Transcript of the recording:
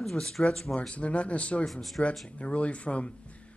With stretch marks, and they're not necessarily from stretching, they're really from